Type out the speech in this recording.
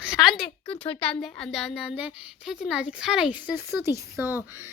안 돼! 그건 절대 안 돼. 안 돼, 안 돼, 안 돼. 태지는 아직 살아있을 수도 있어.